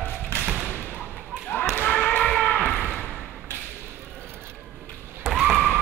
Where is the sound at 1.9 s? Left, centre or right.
Left.